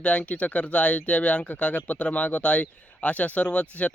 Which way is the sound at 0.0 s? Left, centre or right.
Left.